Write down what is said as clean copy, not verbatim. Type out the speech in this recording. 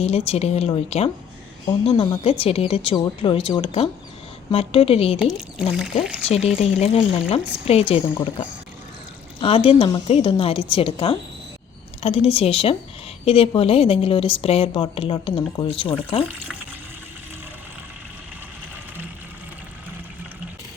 ചെടികളിൽ ഒഴിക്കാം. ഒന്ന് നമുക്ക് ചെടിയുടെ ചുവട്ടിൽ ഒഴിച്ചു കൊടുക്കാം. മറ്റൊരു രീതി നമുക്ക് ചെടിയുടെ ഇലകളിലെല്ലാം സ്പ്രേ ചെയ്തും കൊടുക്കാം. ആദ്യം നമുക്ക് ഇതൊന്ന് അരിച്ചെടുക്കാം. അതിനുശേഷം ഇതേപോലെ ഏതെങ്കിലും ഒരു സ്പ്രേയർ ബോട്ടിലോട്ട് നമുക്ക് ഒഴിച്ചു കൊടുക്കാം.